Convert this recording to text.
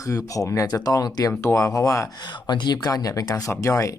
คือผมเนี่ยจะต้องเตรียมตัวเพราะว่าวันที่29เนี่ยเป็นการสอบย่อย